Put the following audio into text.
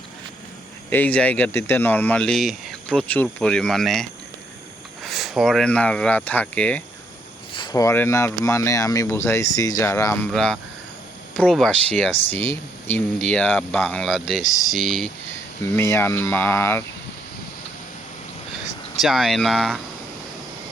এই জায়গাটিতে নর্মালি প্রচুর পরিমাণে ফরেনাররা থাকে। ফরেনার মানে আমি বুঝাইছি যারা আমরা প্রবাসী আছি, ইন্ডিয়া, বাংলাদেশি, মিয়ানমার, চায়না।